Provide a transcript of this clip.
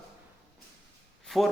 4.